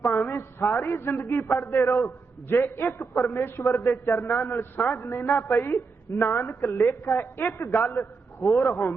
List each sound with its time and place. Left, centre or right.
0.0 s a man's voice: left